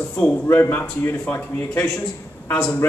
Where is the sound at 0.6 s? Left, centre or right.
Left.